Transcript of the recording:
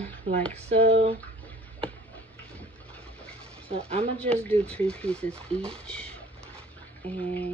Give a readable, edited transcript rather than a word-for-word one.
Like so. So I'm gonna just do two pieces each. And